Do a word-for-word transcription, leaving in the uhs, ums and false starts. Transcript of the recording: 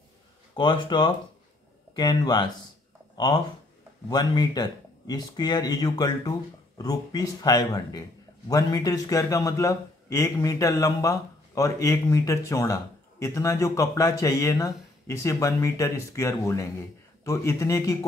Cost of canvas of one metre square is equal to rupees five hundred. One metre square का मतलब एक metre लंबा और एक मीटर चौड़ा, इतना जो कपड़ा चाहिए ना, इसे one metre square बोलेंगे। तो इतने की।